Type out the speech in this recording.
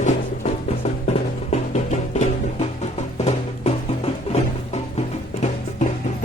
(no speech)